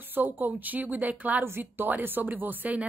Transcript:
Sou contigo e declaro vitória sobre você. E